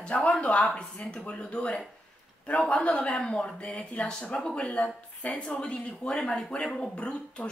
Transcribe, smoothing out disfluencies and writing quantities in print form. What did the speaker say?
Già quando apri si sente quell'odore, però quando lo vai a mordere ti lascia proprio quel senso proprio di liquore, ma liquore proprio brutto.